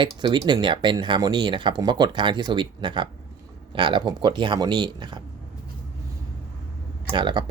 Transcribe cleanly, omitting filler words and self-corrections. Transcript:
สวิตช์1เนี่ยเป็น Harmony นะครับ ผมก็กดค้างที่สวิตช์นะครับ แล้วผมกดที่ Harmony นะครับ แล้วก็